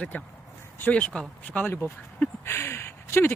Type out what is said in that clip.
Життя. Що я шукала? Шукала любов. В чому я